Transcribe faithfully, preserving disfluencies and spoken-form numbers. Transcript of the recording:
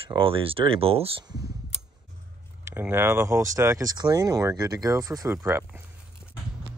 All these dirty bowls. And now the whole stack is clean and we're good to go for food prep.